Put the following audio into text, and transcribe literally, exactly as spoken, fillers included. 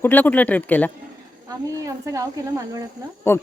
कुठला कुठला ट्रिप केला? आम्ही आमचं गाव केलं मालवणातलं. ओके.